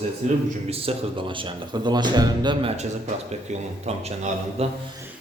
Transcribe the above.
İzləyicilər, bu gün biz sizə Xırdalan şəhərində, Xırdalan şəhərində Mərkəzi Prospekt yolunun tam kənarında.